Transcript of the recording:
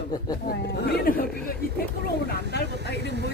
우리는 그거 이 댓글 오면 안 달고 딱 이런 뭐.